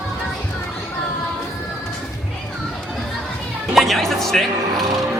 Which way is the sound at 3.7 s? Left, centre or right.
Centre.